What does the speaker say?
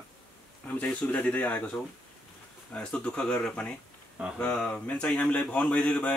हामी चाहिँ सुविधा दिँदै आएको छौँ यस्तो दुःख गरेर पनि। र मेन चाहिँ हामीलाई भवन भइदिएको भए।